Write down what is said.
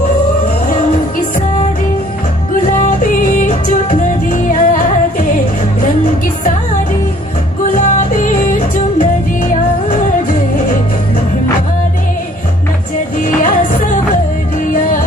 रंग सारी गुलाबी चुनरिया रे, रंग सारी गुलाबी चुनरिया रे, मोहे मारे नजरिया सवरिया।